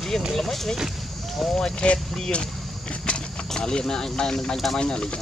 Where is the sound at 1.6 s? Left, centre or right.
Left.